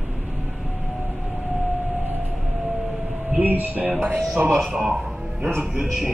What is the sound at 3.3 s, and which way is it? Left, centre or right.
Speech, right.